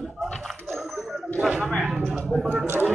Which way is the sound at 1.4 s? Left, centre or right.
Centre.